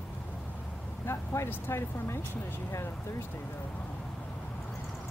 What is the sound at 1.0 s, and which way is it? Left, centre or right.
Speech, left.